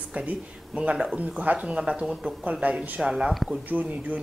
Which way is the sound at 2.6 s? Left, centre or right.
Right.